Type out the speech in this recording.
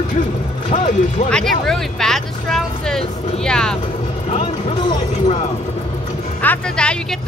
Two. Time is running I did really bad this round, since, yeah. Time for the lightning round. After that, you get